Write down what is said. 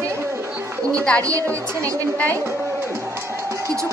ইনি দাঁড়িয়ে রয়েছেন এখানটায়। কিছু।